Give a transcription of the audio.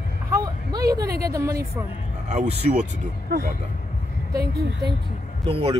Where are you going to get the money from? I will see what to do about that. Thank you, thank you. Don't worry.